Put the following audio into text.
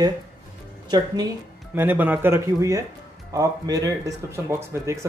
चटनी मैंने बनाकर रखी हुई है, आप मेरे डिस्क्रिप्शन बॉक्स में देख सकते।